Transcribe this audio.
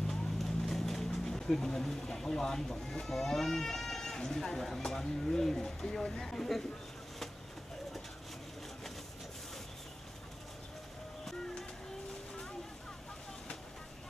ขึ้นเงินจากเมื่อวานบอกเดี๋ยวก่อน มันไม่ได้ตรวจรางวัลเลย โยนนะ